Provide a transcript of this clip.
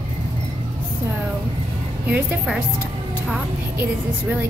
So here's the first top. It is this really